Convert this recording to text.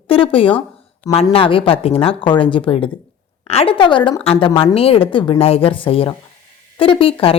திருப்பியும் மண்ணாவே பார்த்திங்கன்னா குழஞ்சி போயிடுது. அடுத்த வருடம் அந்த மண்ணையே எடுத்து விநாயகர் செய்கிறோம். திருப்பி.